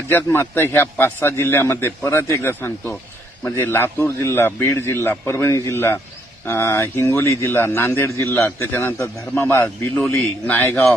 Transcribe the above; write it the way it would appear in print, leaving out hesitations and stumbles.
राज्यात मात्र ह्या 5-6 जिल्ह्यामध्ये परत एकदा सांगतो, म्हणजे लातूर जिल्हा, बीड जिल्हा, परभणी जिल्हा, हिंगोली जिल्हा, नांदेड जिल्हा, त्याच्यानंतर धर्माबाद, बिलोली, नायगाव.